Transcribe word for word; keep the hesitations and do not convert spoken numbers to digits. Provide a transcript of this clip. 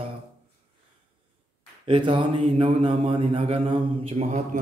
एतानि नवनामानि नागानां च महात्मनां।